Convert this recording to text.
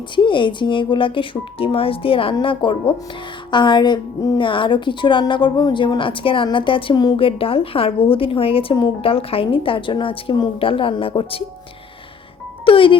এই ঝিঙেগুলোকে শুটকি মাছ দিয়ে রান্না করব। আর আরও কিছু রান্না করব, যেমন আজকে রান্নাতে আছে মুগের ডাল। আর বহুদিন হয়ে গেছে মুগ ডাল খাইনি, তার জন্য আজকে মুগ ডাল রান্না করছি। তো।